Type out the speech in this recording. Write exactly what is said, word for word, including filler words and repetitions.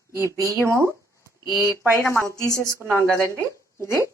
ఈ బియ్యము ఈ పైన మనం తీసేసుకున్నాం కదండి, ఇది.